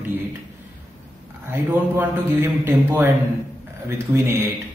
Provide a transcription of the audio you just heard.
D8. I don't want to give him tempo and with queen a8.